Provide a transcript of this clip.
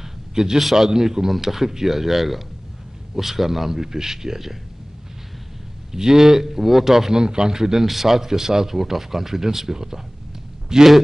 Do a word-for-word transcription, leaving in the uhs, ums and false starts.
कि जिस आदमी को मुंतखब किया जाएगा उसका नाम भी पेश किया जाए। ये vote of non confidence साथ के साथ vote of confidence भी होता है। ये।